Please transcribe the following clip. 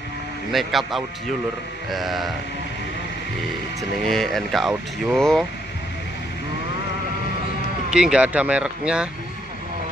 Nekat Audio, lur. Ya, iki jenenge NK Audio. Iki nggak ada mereknya.